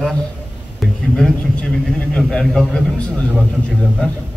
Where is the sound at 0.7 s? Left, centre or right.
Centre.